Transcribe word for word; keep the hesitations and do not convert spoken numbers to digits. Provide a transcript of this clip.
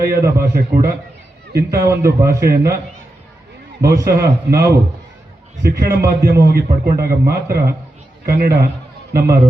ಹೃದಯದ ಭಾಷೆ ಕೂಡ. ಇಂಥ ಒಂದು ಭಾಷೆಯನ್ನ ಬಹುಶಃ ನಾವು ಶಿಕ್ಷಣ ಮಾಧ್ಯಮವಾಗಿ ಪಡ್ಕೊಂಡಾಗ ಮಾತ್ರ ಕನ್ನಡ ನಮ್ಮ.